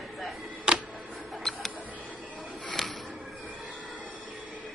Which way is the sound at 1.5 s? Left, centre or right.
Centre.